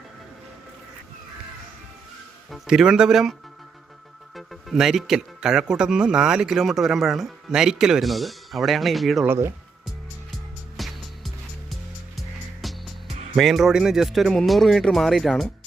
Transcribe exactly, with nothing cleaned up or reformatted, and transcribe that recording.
തിരുവനന്തപുരം നരിക്കൽ, കഴക്കൂട്ടത്ത് നിന്ന് നാല് കിലോമീറ്റർ വരുമ്പോഴാണ് നരിക്കൽ വരുന്നത്. അവിടെയാണ് ഈ വീടുള്ളത്. മെയിൻ റോഡിൽ നിന്ന് ജസ്റ്റ് ഒരു മുന്നൂറ് മീറ്റർ മാറിയിട്ടാണ്.